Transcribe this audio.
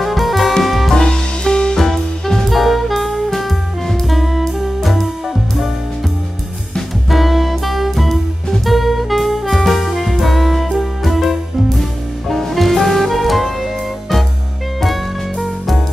(no speech)